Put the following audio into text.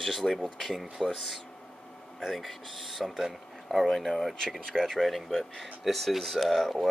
It's just labeled King plus, I think, something. I don't really know, chicken scratch writing, but this is